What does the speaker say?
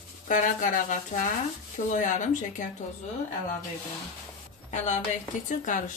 Qara qarağata kilo yarım şəkər tozu əlavə edirəm. Əlavə etdikcə qarışdırıram.